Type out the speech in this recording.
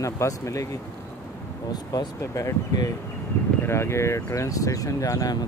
ना बस मिलेगी, तो उस बस पे बैठ के फिर आगे ट्रेन स्टेशन जाना है।